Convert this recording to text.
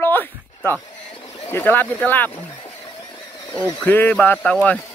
តោះ ជាតិកលាប ជាតិកលាប។ អូខេ បាទ ទៅហើយ។